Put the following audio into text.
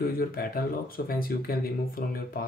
Use your pattern lock. So friends, you can remove from your